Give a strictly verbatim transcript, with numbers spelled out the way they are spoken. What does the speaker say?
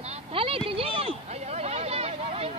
Dale, que llegan.